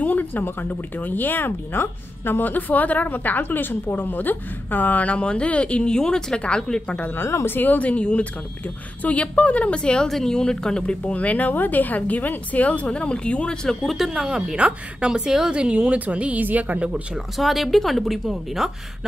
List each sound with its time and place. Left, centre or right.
0.0 s speech: left
7.2 s speech: left
7.4 s a woman's voice: left; by 10.0 s centre
10.0 s speech: centre
10.9 s speech: left
13.7 s a woman's voice: centre; by 16.9 s right
17.4 s speech: centre